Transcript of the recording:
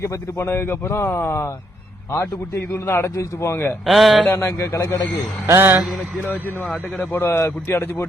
பத்திட்டு போனதுக்கு அப்புறம் ஆட்டுக்குட்டி இதுல தான் அடைச்சு வச்சுட்டு போவாங்க. நாங்க கிழக்கடைக்கு கீழே வச்சு நம்ம ஆட்டுக்கடை போட குட்டி அடைச்சு போட்டு.